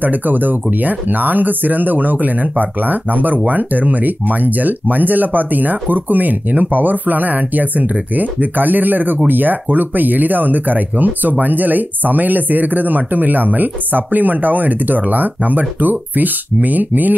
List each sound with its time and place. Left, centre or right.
0.0 s speech: right